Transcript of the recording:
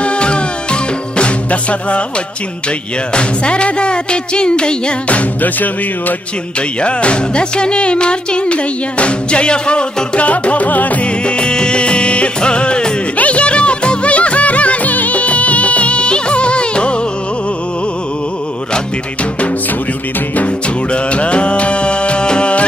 దసరా వచ్చిందయ్యా, సరదా తెచ్చిందయ్యా, దశమి వచ్చిందయ్యా, దశనే మార్చిందయ్యా. జయ హో దుర్గా భవానీ. వెయ్యరో పువ్వుల హారాన్ని. ఓ రాత్రిలో సూర్యుడిని చూడాలా.